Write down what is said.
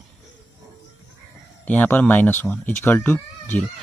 तो यहाँ पर -1 equal to 0।